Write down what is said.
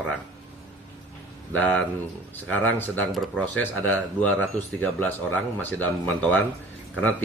Orang. Dan sekarang sedang berproses ada 213 orang masih dalam pemantauan karena.